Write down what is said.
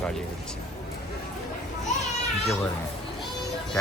காலி ஆயிடுச்சு. இங்கே பாருங்க.